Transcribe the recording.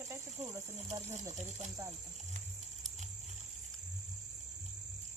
त्यापेक्षा थोडंसं निब्बर धरलं तरी पण चालतं.